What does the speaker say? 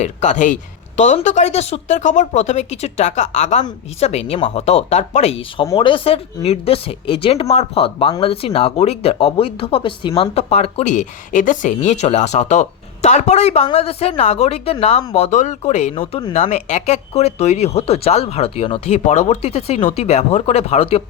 কাঁধেই। তদন্তকারীদের সূত্রের খবর, প্রথমে কিছু টাকা আগাম হিসাবে নেওয়া হতো, তারপরেই সমরেশের নির্দেশে এজেন্ট মারফত বাংলাদেশি নাগরিকদের অবৈধভাবে সীমান্ত পার করিয়ে এদেশে নিয়ে চলে আসা হতো। তারপরেই বাংলাদেশের নাগরিকদের নাম বদল করে নতুন নামে এক এক করে তৈরি হতো জাল ভারতীয় নথি। পরবর্তীতে সেই নথি ব্যবহার করে ভারতীয়।